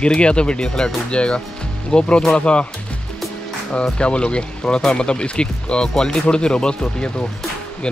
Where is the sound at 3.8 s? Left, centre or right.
Left.